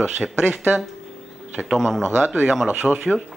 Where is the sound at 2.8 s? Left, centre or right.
Centre.